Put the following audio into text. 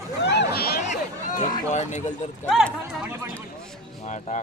एक पॉईंट निघेल तर काय? हा, टाक.